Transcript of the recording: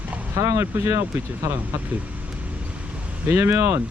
사랑을 표시해놓고 있지, 사랑 하트. 왜냐면.